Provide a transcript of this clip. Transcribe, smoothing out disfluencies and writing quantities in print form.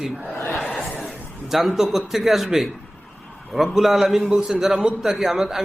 জানতো কোত্থেকে আসবে? রব্বুল আলামিন বলছেন যারা মুত্তাকি, আমি।